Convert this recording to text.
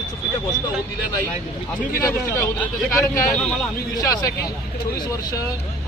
चुकीच्या घोषणा होऊन दिल्या नाही, चुकीच्या गोष्टी काय होऊन दिल्या. त्याचं कारण काय? विषय असा की 24 वर्ष.